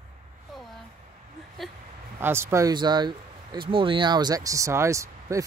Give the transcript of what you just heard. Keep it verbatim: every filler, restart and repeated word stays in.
Oh wow. I suppose uh, it's more than an hour's exercise, but if